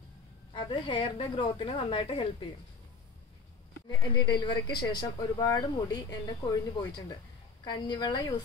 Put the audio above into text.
അത് ഹെയറിന്റെ ഗ്രോത്തിന് നന്നായിട്ട് ഹെൽപ്പ് ചെയ്യും. പിന്നെ എന്റെ ഡെലിവറിക്ക് ശേഷം ഒരുപാട് മുടി എന്റെ കൊഴിഞ്ഞു പോയിട്ടുണ്ട്. കഞ്ഞിവെള്ളം യൂസ്